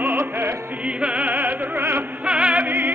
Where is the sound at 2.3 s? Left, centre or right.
Right.